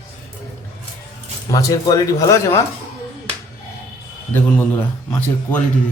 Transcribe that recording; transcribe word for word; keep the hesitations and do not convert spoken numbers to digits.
মাছের কোয়ালিটি ভালো আছে মা? দেখুন বন্ধুরা, মাছের কোয়ালিটি।